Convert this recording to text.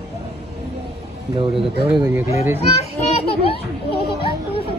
दौडेको दौडेको एक्लै रहेछ।